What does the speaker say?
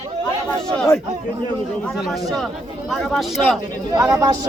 পাকা 500, পাকা 500, পাকা 500, পাকা 500।